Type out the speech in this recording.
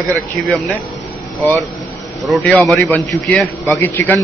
के रखी हुई हमने और रोटियां हमारी बन चुकी हैं। बाकी चिकन।